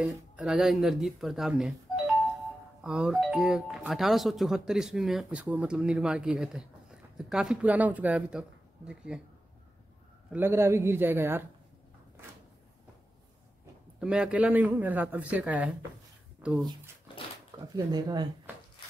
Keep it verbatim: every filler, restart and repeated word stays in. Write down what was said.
राजा इंद्रजीत प्रताप ने, और ये अठारह सौ चौहत्तर ईस्वी में इसको मतलब निर्माण किए गए थे। तो काफ़ी पुराना हो चुका है अभी तक। देखिए लग रहा है अभी गिर जाएगा यार। तो मैं अकेला नहीं हूँ, मेरे साथ अभिषेक आया है। तो काफ़ी अंधेरा है।